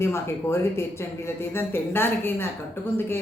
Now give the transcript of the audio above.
మాకు ఈ కోరిక తీర్చండి, లేకపోతే ఏదైనా తినడానికైనా కట్టుకుందుకైనా.